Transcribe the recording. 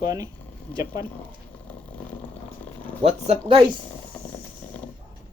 Kuan ni Japan. What's up, guys?